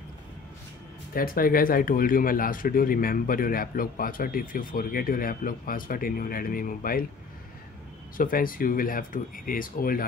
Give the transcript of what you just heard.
That's why guys, I told you in my last video, remember your AppLock password. If you forget your AppLock password in your Redmi mobile, so friends, you will have to erase all data.